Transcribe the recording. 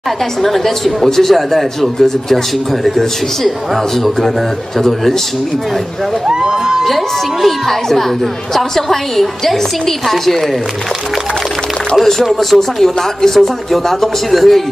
来带什么样的歌曲？我接下来带来这首歌是比较轻快的歌曲，是。然后这首歌呢叫做《人形立牌》。人形立牌是吧？对对对。掌声欢迎人形立牌。谢谢。好了，希望我们手上有拿，你手上有拿东西的可以。